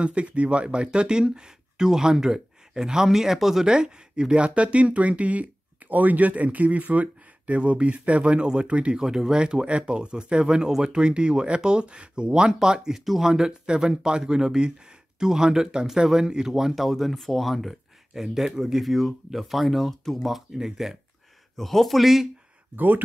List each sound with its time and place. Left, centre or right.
0.0 s speech: right; by 3.7 s centre
3.7 s speech: right
9.0 s speech: centre
18.1 s speech: centre
20.5 s speech: centre
21.5 s speech: centre
22.8 s speech: right